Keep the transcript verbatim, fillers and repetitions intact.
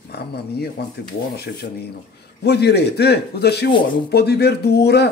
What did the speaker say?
Mamma mia, quanto è buono Seggianino. Voi direte, eh, cosa ci vuole? Un po' di verdura.